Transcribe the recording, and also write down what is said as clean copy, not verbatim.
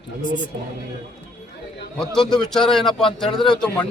ಮತ್ತೊಂದು ವಿಚಾರ ಏನಪ್ಪಾ ಅಂತ ಹೇಳಿದ್ರೆ, ಇವತ್ತು ಮಂಡ್ಯ.